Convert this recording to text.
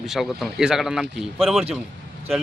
বিশালগড় থানা। এই জায়গাটার নাম কি? পরিমল চিমনি।